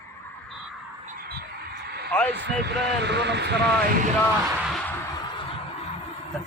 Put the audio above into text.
Hi ಸ್ನೇಹಿತರೆ, ಎಲ್ರಿಗೂ ನಮಸ್ಕಾರ. ಹೇಗಿದ್ದೀರಾ?